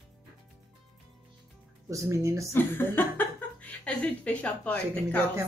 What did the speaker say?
Os meninos são danados. A gente fechou a porta, Chega, me deu até